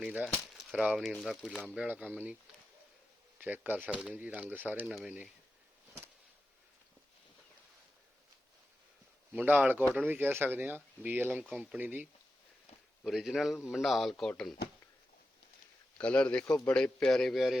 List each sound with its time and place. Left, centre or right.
0.0 s speech: centre
1.2 s speech: centre
3.4 s speech: right
9.3 s speech: right
13.1 s speech: centre
16.0 s speech: centre